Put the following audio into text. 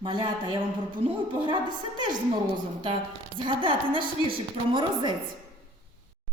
Малята, я вам пропоную погратися теж з морозом та згадати наш віршик про морозець.